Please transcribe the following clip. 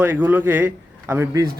এগুলোকে আমি বীজ।